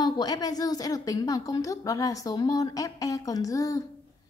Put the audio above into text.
Của Fe dư sẽ được tính bằng công thức đó là số mol Fe còn dư.